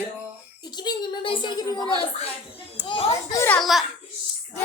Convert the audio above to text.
2025'e giriyoruz. Dur Allah.